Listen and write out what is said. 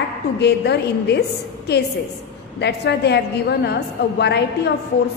Together in these cases. That's why they have given us a variety of four.